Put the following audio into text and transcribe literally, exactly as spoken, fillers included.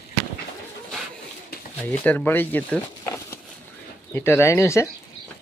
Heater બળી ગયું હતું, હીટર આણ્યું છે.